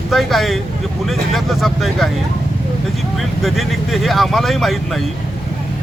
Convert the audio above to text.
साप्ताहिक आहे, जे पुणे जिल्ह्यातलं साप्ताहिक आहे, त्याची प्रिंट कधी निघते हे आम्हालाही माहीत नाही.